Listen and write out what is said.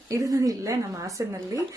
ಇದು ನಾನು ಇಲ್ಲೇ ನಮ್ಮ ಹಾಸನಲ್ಲಿ.